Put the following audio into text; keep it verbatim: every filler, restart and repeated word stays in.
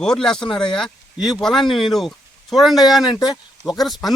బోర్లు వేస్తున్నారయ్యా, ఈ పొలాన్ని మీరు చూడండి అయ్యా అని అంటే ఒకరు స్పంద.